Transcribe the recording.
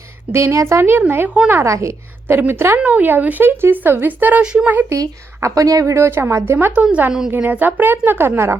देण्याचा निर्णय होणार आहे. तर मित्रांनो, याविषयीची सविस्तर अशी माहिती आपण या व्हिडिओच्या माध्यमातून जाणून घेण्याचा प्रयत्न करणार आहोत.